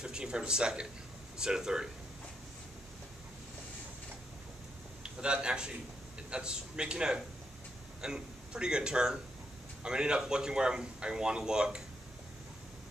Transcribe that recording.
15 frames a second instead of 30. But that's making a pretty good turn. I'm ending up looking where I want to look.